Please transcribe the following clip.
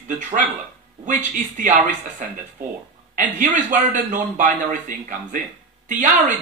The Traveler, which is Tiyari's ascended form. And here is where the non-binary thing comes in. Tiyari